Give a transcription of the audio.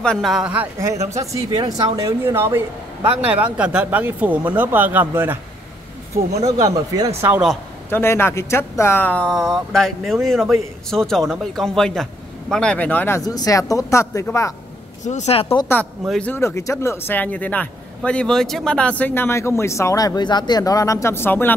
Phần hệ thống sắt xi phía đằng sau nếu như nó bị, bác này bác cẩn thận, bác ấy phủ một lớp gầm rồi này, phủ một lớp gầm ở phía đằng sau rồi, cho nên là cái chất đây nếu như nó bị xô trổ, nó bị cong vênh này, bác này phải nói là giữ xe tốt thật đấy các bạn, giữ xe tốt thật mới giữ được cái chất lượng xe như thế này. Vậy thì với chiếc Mazda CX-5 2016 này với giá tiền đó là 565.